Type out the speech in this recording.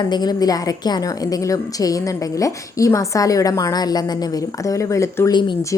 എന്തെങ്കിലും ഇതിൽ അരയ്ക്കാനോ എന്തെങ്കിലും ചെയ്യുന്നുണ്ടെങ്കിൽ ഈ മസാലയുടെ മണം എല്ലാം തന്നെ വരും. അതേപോലെ വെളുത്തുള്ളിയും ഇഞ്ചിയും.